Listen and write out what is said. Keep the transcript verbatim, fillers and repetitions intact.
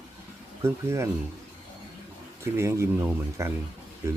เพื่อนๆที่เลี้ยงยิมโนเหมือนกันหรือ